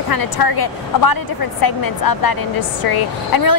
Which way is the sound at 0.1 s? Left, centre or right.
Left.